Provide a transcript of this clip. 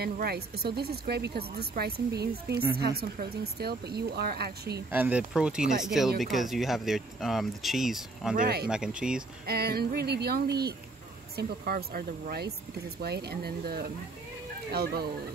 And rice. So this is great because this rice and beans have some protein still, but you are actually And the protein is still because you have their the cheese on their mac and cheese. And really the only simple carbs are the rice because it's white, and then the elbow.